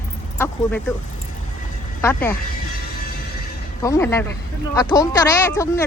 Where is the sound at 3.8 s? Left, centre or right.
Centre.